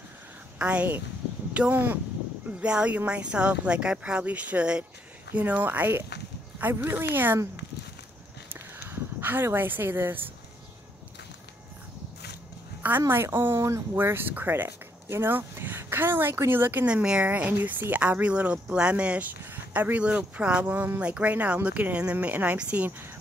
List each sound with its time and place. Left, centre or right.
0.6 s speech: centre
8.5 s a sound: right
13.1 s speech: right
16.8 s speech: centre